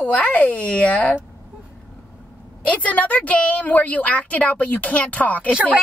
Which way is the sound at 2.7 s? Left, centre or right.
Left.